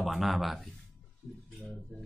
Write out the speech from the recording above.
भन अब आफै।